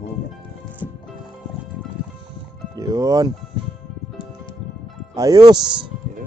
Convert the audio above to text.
Yun. Ayos.